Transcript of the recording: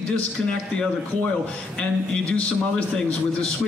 Disconnect the other coil and you do some other things with the switch.